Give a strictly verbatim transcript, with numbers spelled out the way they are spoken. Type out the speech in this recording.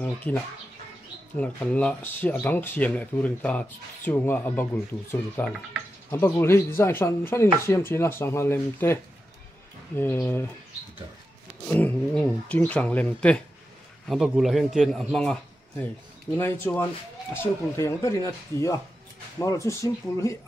Kina na kan la si adang siam le turin ta chunga a bagul tu chu ni ta ni. A bagul hi design hran hranin a siam thin a, sangha lem te eh tingtang lem te a bagul ah hian tian a hmang a. Hei tunah hi chuan a simple thei ang berin a ti a, marawh chu simple hi.